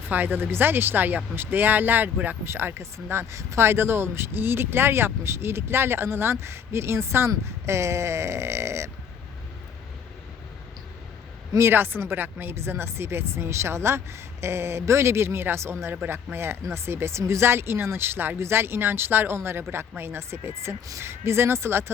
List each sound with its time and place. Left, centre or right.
0.1 s speech: right
11.5 s speech: right